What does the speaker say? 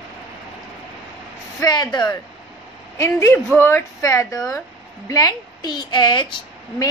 Feather. In the word feather, blend TH.